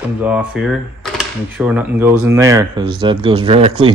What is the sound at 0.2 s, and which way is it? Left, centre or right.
Speech, centre.